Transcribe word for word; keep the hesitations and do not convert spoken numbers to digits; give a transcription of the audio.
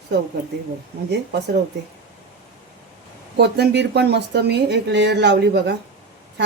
सर्व करते बघा, म्हणजे पसरवते. कोथिंबीर पण मस्त मी एक लेअर लावली बघा. छान.